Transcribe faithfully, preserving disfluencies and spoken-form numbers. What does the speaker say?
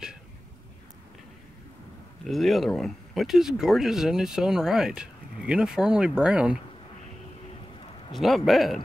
This is the other one, which is gorgeous in its own right. Uniformly brown. It's not bad.